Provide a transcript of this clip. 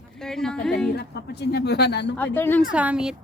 After ng Hirap pa na ba ano After ng summit,